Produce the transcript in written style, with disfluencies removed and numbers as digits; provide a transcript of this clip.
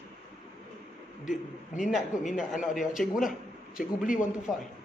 Dia minat kot, minat anak dia. Cikgu lah. Cikgu beli 125.